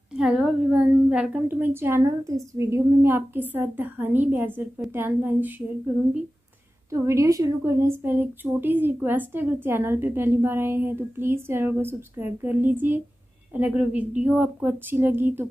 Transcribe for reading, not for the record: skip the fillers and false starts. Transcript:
Hello everyone, welcome to my channel. तो इस video में मैं आपके साथ the honey badger पर 10 लाइन शेयर करूंगी। तो वीडियो शुरू करने से पहले एक छोटी सी रिक्वेस्ट है, अगर चैनल पे पहली बार आए हैं तो प्लीज़ चैनल को सब्सक्राइब कर लीजिए एंड अगर वीडियो आपको अच्छी लगी तो।